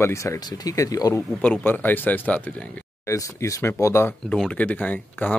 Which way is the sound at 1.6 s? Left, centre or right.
Left.